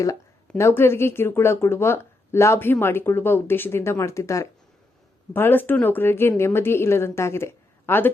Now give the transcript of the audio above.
ನೌಕರರಿಗೆ ಕಿರುಕುಳ ಕೊಡುವ, ಲಾಭಿ ಮಾಡಿಕೊಳ್ಳುವ ಉದ್ದೇಶದಿಂದ ಮಾಡುತ್ತಿದ್ದಾರೆ. ಬಹಳಷ್ಟು ನೌಕರರಿಗೆ ನೆಮ್ಮದಿ ಇಲ್ಲದಂತಾಗಿದೆ. ಆದ.